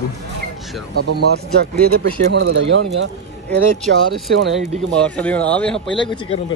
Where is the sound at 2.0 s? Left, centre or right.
Right.